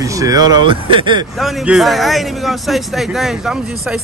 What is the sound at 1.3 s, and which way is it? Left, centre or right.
A man's voice, centre.